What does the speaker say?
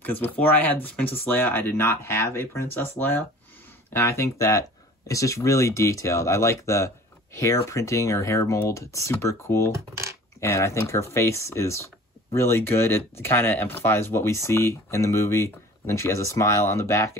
Because before I had this Princess Leia, I did not have a Princess Leia. And I think that it's just really detailed. I like the hair printing or hair mold. It's super cool. And I think her face is really good. It kind of amplifies what we see in the movie. And then she has a smile on the back.